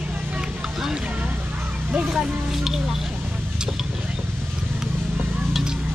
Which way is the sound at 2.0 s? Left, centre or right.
Centre.